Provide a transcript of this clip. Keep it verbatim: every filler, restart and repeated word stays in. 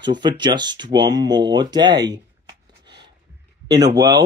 For just one more day. In a world.